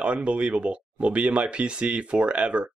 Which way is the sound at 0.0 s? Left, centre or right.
Right.